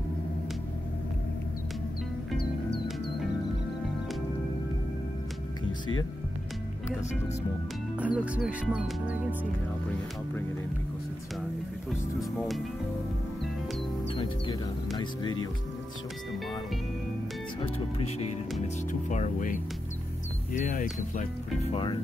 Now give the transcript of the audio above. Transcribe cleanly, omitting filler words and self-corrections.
Can you see it? Or Yeah. Does it look small? It looks very small, but I can see it. Yeah, I'll bring it in because it's if it looks too small. I'm trying to get a nice video that shows the model. It's hard to appreciate it when it's too far away. Yeah, it can fly pretty far.